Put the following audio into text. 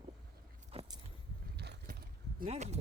Nerede?